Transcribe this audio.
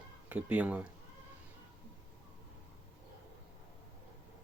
Kɛ piŋ ɔ.